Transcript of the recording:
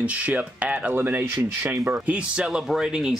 Championship at Elimination Chamber. He's celebrating. He's